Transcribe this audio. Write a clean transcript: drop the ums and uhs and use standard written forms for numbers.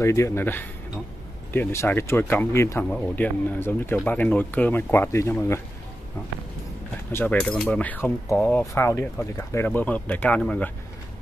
Dây điện này đây. Đó. Điện thì xài cái chuôi cắm ghim thẳng vào ổ điện, giống như kiểu ba cái nồi cơm hay quạt gì nha mọi người. Đó. Đây, nó sẽ về tới con bơm này, không có phao điện không gì cả. Đây là bơm hợp đẩy cao nha mọi người.